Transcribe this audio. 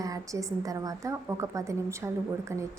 Add చేసిన తర్వాత ఒక 10 నిమిషాలు ఉడకనిచ్చి.